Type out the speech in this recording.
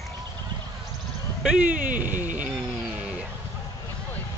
Whee!